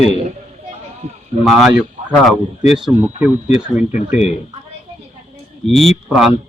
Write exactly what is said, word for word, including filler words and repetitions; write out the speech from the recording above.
నా యొక్క ఉద్దేశం, ముఖ్య ఉద్దేశం ఏంటంటే ఈ ప్రాంత.